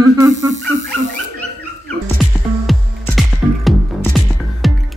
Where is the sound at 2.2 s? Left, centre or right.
Centre.